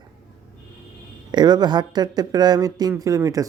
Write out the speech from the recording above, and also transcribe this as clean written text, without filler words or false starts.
এভাবে হাঁটতে হাঁটতে প্রায় আমি 3 কিলোমিটার।